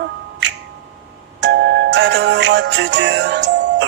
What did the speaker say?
I don't know what to do.